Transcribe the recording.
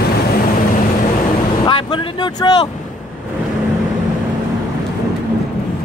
All right, put it in neutral.